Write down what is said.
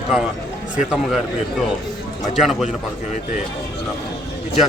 సీతమ్మ గారి పేరుతో మధ్యాహ్న భోజన పథకం ఏవైతే విద్యా.